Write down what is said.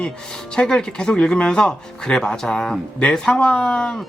책을 이렇게 계속 읽으면서 그래 맞아. 내 상황.